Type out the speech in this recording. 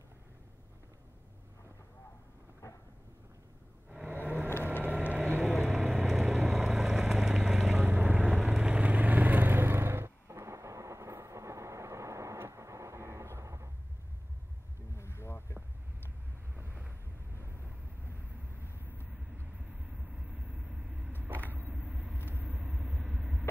You want to block it.